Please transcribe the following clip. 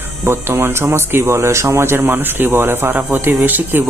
বর্তমান সমাজ কি বলে, সমাজের মানুষ কি বলে, পাড়া প্রতিবেশী কি।